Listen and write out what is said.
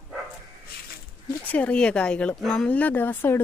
ഇത് ചെറിയ കായ്കൾ, നല്ല ദിവസം.